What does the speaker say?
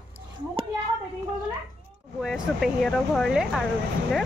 গৈ আছোঁ পেহীহঁতৰ ঘৰলৈ আৰু এইফালে।